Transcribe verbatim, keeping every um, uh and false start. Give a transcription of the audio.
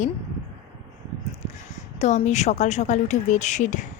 তো আমি সকাল সকাল উঠে বেডশিট।